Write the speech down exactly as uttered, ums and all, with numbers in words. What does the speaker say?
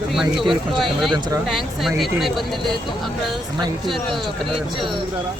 అన్న, ఈటీవీ కొంచెం కిందకి దించరా? అన్న, ట్యాంక్స్ అయితే ఎక్కడ ఈటీవీ. ఇబ్బంది లేదు. అక్కడ అన్న, ఈటీవీ స్ట్రక్చర్ కొంచెం కిందకి బ్రిడ్జ్.